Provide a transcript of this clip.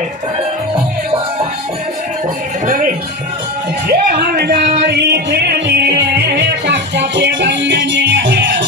ये हम गाड़ी थे काका पे बंगने है।